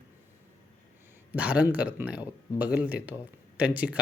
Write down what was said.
धारण करत नाही आहोत, बगल देतो आहोत. त्यांची.